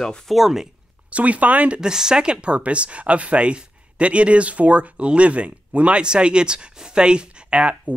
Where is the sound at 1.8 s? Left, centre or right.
Centre.